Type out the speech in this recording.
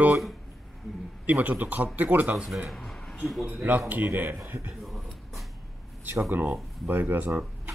を今ちょっと買ってこれたんですね。ラッキーで。近くのバイク屋さん。